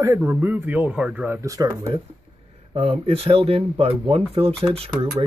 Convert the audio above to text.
Go ahead and remove the old hard drive to start with. It's held in by one Phillips head screw right